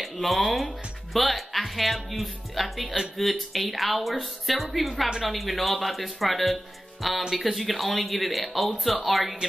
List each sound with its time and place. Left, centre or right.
0.0 s a woman's voice: centre